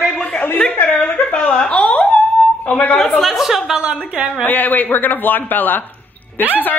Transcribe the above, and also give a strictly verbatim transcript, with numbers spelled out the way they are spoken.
Look at, look at her, look at Bella. Oh! Oh my god. Let's, let's show Bella on the camera. Oh yeah, wait, we're gonna vlog Bella. This is our